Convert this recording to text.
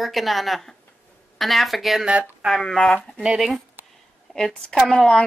Working on an Afghan that I'm knitting. It's coming along.